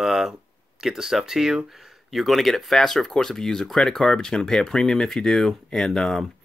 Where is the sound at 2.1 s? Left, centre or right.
Centre.